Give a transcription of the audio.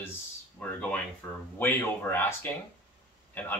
We're going for way over asking and